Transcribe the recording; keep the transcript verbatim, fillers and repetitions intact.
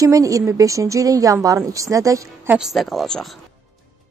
iki min iyirmi beşinci ilin yanvarın ikisinədək həbsdə qalacaq.